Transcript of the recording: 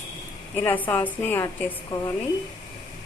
ఇలా సాస్ని యాడ్ చేసుకోవాలి.